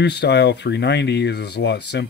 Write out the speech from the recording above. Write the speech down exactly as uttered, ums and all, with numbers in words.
New style three ninety is, is a lot simpler.